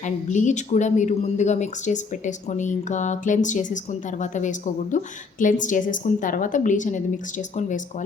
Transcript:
And bleach కూడా మీరు ముందుగా మిక్స్ చేసి పెట్టేసుకొని ఇంకా క్లెన్స్ చేసేసుకున్న తర్వాత వేసుకోకూడదు. క్లెన్స్ చేసేసుకున్న తర్వాత బ్లీచ్ అనేది మిక్స్ చేసుకొని వేసుకోవాలి.